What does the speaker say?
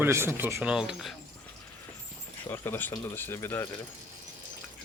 Etsin, tosunu aldık. Şu arkadaşlarla da size veda edelim.